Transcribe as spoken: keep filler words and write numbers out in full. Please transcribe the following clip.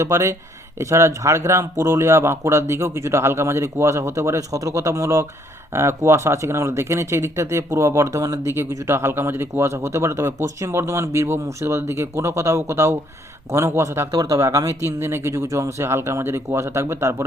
পারে। এছাড়া ঝাড়গ্রাম, পুরুলিয়া, বাঁকুড়ার দিকেও কিছুটা হালকা মাঝারি কুয়াশা হতে পারে। সতর্কতামূলক কুয়াশা আছে কিনা আমরা দেখে নিচ্ছি। এই দিকটাতে পূর্ব বর্ধমানের দিকে কিছুটা হালকা মাঝারি কুয়াশা হতে পারে। তবে পশ্চিম বর্ধমান, বীরভূম, মুর্শিদাবাদের দিকে কোনো কোথাও কোথাও ঘন কুয়াশা থাকতে পারে। তবে আগামী তিন দিনে কিছু কিছু অংশে হালকা মাঝারি কুয়াশা থাকবে। তারপরে।